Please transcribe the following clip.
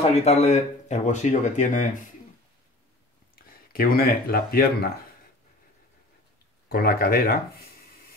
A quitarle el huesillo que tiene, que une la pierna con la cadera.